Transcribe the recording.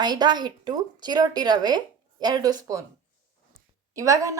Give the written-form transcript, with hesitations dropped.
ಮೈದಾ ಹಿಟ್ಟು, ಚಿರೋಟಿ ರವೆ 2 ಸ್ಪೂನ್. ಇವಾಗ.